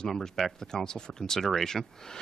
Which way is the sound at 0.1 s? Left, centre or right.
Centre.